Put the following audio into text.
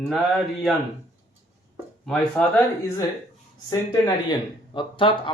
My father is a centenarian, অর্থাৎ।